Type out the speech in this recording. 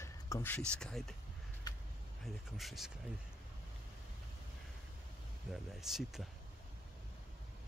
Komšijska, ajde. Ajde, komšijska, ajde. Da je sita.